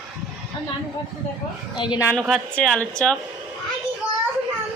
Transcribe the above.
এই যে নানু খাচ্ছে আলুর চপ।